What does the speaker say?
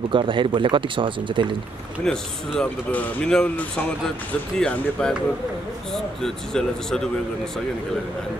गर्दाखेरि भोलिलाई कति सहज हुन्छ त्यसले? होइन, मिनरलसँग त जति हामीले पाएको त्यो चिजहरूलाई चाहिँ सदुपयोग गर्न सक्यो भने खेलाडी हामी।